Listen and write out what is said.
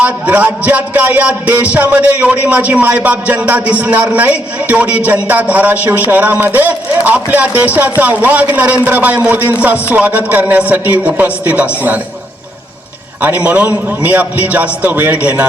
राज्यात का या देशामध्ये एवढी माझी मायबाप जनता दिसणार नाही, तेवढी जनता धाराशिव शहरामध्ये आपल्या देशाचा वाघ नरेंद्रभाई मोदींचा स्वागत करण्यासाठी उपस्थित असणार आहे. आणि म्हणून मी आपली जास्त वेळ घेणार.